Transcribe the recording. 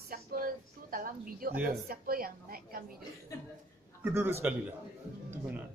Siapa tu dalam video atau siapa yang naikkan video tu? Kedua-dua sekali lah. Itu benar.